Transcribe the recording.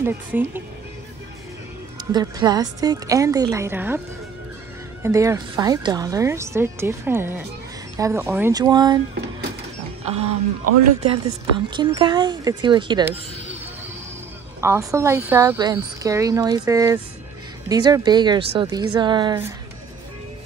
Let's see. They're plastic and they light up. And they are $5. They're different. They have the orange one. Oh, look, they have this pumpkin guy. Let's see what he does. Also lights up and scary noises. These are bigger, so these are